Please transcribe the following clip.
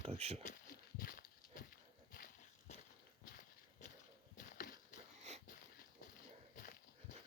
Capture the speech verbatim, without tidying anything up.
Tak źle.